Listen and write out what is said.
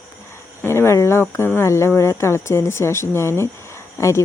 അങ്ങനെ വെള്ളമൊക്കെ നല്ലപോലെ തിളച്ചതിന് ശേഷം ഞാൻ അരി.